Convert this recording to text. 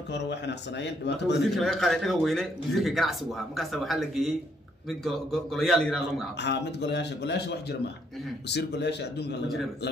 Hore waa xanaaqsanaayeen dhibaato badan. Wasiirka laga qaaday Dhaga Weyne, wasiirka ganacsigu ahaa, markaasa waxaa la geeyey mid golayaal yiraahdo loo magacaabo. Haa, mid golayaasha wax jira maaha. Wasiir golayaasha adduunka. Ma jiraba.